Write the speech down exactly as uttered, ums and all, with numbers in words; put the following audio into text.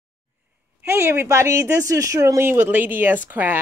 Hey everybody, this is Shirlene with Lady S Craft.